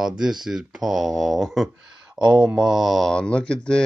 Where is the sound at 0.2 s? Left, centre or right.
Centre.